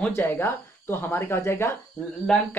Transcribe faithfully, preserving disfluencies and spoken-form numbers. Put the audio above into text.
पहुंच जाएगा तो हमारे क्या हो जाएगा, लंग।